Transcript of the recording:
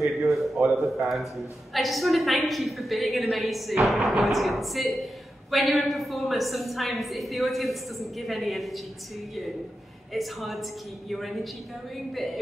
Your all other fans here. I just want to thank you for being an amazing audience. When you're a performer, sometimes if the audience doesn't give any energy to you, it's hard to keep your energy going. But